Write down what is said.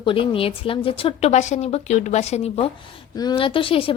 করে নিয়েছিলাম যে ছোট্ট বাসা নিব, কিউট বাসা নিব। তো সেই হিসেবে।